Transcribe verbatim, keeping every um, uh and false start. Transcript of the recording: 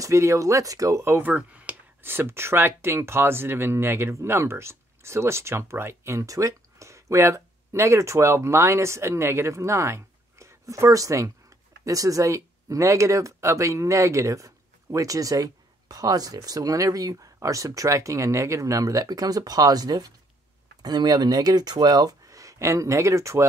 This video, let's go over subtracting positive and negative numbers. So let's jump right into it. We have negative twelve minus a negative nine. The first thing, this is a negative of a negative, which is a positive. So whenever you are subtracting a negative number, that becomes a positive. And then we have a negative twelve, and negative twelve.